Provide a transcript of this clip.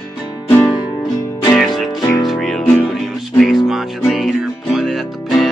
There's a Q3 Illudium space modulator pointed at the